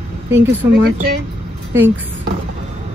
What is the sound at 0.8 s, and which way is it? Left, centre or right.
Speech, right.